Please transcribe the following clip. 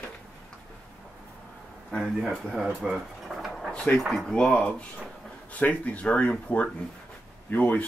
And you have to have safety gloves. Safety is very important. You always